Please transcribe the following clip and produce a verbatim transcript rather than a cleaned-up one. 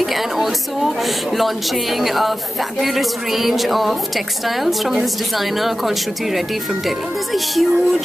And also launching a fabulous range of textiles from this designer called Shruti Reddy from Delhi. There's a huge